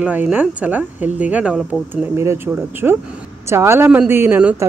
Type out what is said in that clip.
అయినా చాలా హెల్తీగా డెవలప్ అవుతున్నాయి. మీరే చూడొచ్చు. చాలామంది నన్ను.